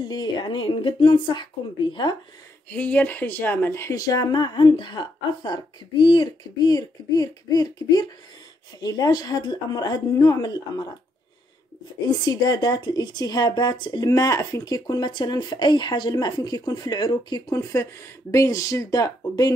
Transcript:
اللي يعني نقد ننصحكم بها هي الحجامة. الحجامة عندها اثر كبير كبير كبير كبير كبير في علاج هذا الأمر، هذا النوع من الأمراض، الانسدادات، الالتهابات، الماء فين كيكون مثلا في اي حاجة، الماء فين كيكون في العروق، كيكون في بين الجلدة وبين.